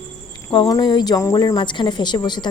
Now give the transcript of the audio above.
কখনোই ওই জঙ্গলের মাঝখানে ফেঁসে বসে।